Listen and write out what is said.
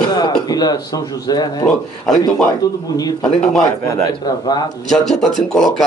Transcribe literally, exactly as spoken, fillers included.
A Vila São José, né? Pronto. Além do mais. Tudo bonito. Além do mais. É verdade. Já está sendo colocado.